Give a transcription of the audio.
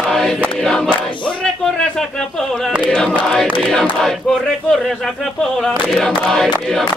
Corre, corre sa crapola. Corre, corre sa crapola.